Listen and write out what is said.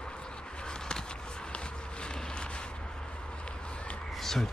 So